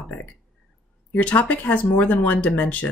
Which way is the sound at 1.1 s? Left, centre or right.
Left.